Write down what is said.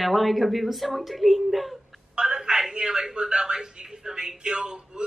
Ai, Gabi, você é muito linda. Olha a carinha, mas vou dar umas dicas também que eu uso.